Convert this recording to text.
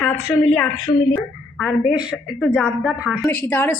700 মিলি 800 মিলি, আর বেশ একটু জাবদা ঠাস। সীতাহারের।